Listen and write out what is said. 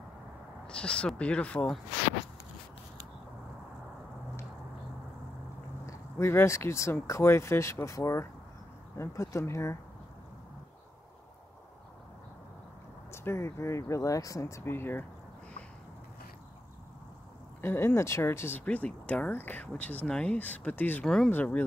It's just so beautiful. We rescued some koi fish before and put them here. It's very, very relaxing to be here. And in the church is really dark, which is nice, but these rooms are really